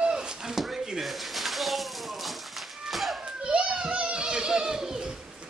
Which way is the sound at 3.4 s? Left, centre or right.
Right.